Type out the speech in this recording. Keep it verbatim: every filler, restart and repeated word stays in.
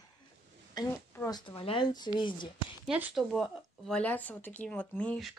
Они просто валяются везде. Нет, чтобы валяться вот такими вот мишками.